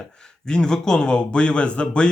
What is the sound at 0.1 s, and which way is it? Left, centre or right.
A man's voice, centre.